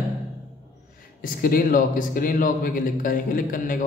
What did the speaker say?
Screen lock पे click करें। Click करने के